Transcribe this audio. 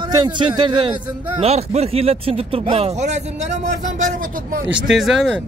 Tushuntirdim. Narx bir xil tushuntirib turibman. Xorazmdan ham arzon berib o'tiribman. Eshitdingizmi?